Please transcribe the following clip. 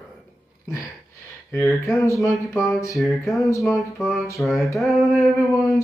Here comes monkeypox, here comes monkeypox, right down everyone's.